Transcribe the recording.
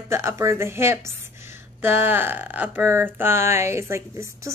The hips, the upper thighs, like just